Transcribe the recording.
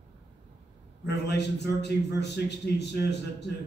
Revelation 13, verse 16 says that the